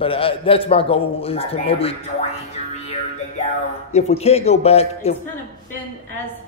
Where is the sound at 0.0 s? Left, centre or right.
Left.